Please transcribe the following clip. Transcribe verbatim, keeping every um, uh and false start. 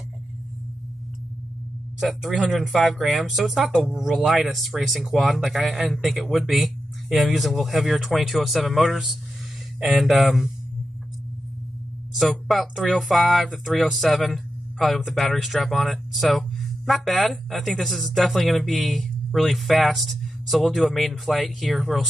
It's at three hundred five grams, so it's not the lightest racing quad, like I, I didn't think it would be. Yeah, I'm using a little heavier twenty-two oh seven motors, and um, so about three oh five to three oh seven, probably with the battery strap on it. So not bad. I think this is definitely gonna be really fast. So we'll do a maiden flight here real